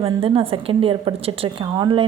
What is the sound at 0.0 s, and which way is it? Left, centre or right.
A woman's voice, right.